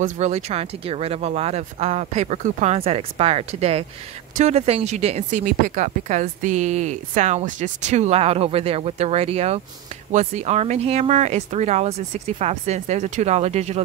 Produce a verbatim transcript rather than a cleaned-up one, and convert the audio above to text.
Was really trying to get rid of a lot of uh, paper coupons that expired today. Two of the things you didn't see me pick up because the sound was just too loud over there with the radio was the Arm and Hammer. It's three dollars and sixty-five cents. There's a two dollar digital.